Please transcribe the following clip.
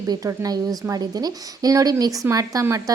ಬೀಟ್ರೂಟ್ನ use ಮಾಡಿದ್ದೀನಿ. ಇಲ್ಲಿ ನೋಡಿ, ಮಿಕ್ಸ್ ಮಾಡ್ತಾ ಮಾಡ್ತಾ.